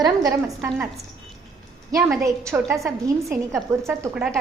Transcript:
गरम गरम असतानाच यामध्ये एक छोटासा भीमसेनी कपूरचा तुकडा.